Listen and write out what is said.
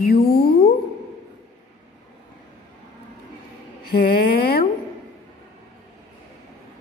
You have.